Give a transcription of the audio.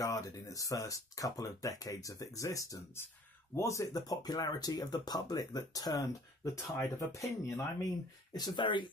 Regarded in its first couple of decades of existence? Was it the popularity of the public that turned the tide of opinion? I mean, it's a very